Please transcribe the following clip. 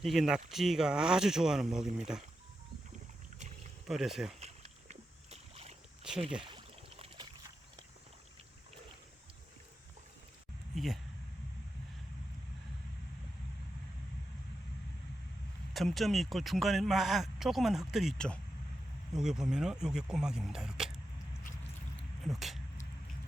이게 낙지가 아주 좋아하는 먹입니다. 뻘에서요. 7개. 이게 점점이 있고 중간에 막 조그만 흙들이 있죠. 여기 보면은 요게 꼬막입니다. 이렇게. 이렇게.